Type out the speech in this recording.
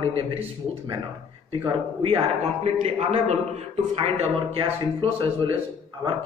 in a very smooth manner, because we are completely unable to find our cash inflows as well as our